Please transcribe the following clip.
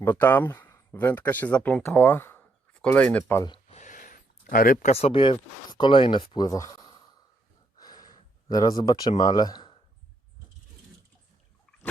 Bo tam wędka się zaplątała w kolejny pal. A rybka sobie w kolejne wpływa. Zaraz zobaczymy, ale.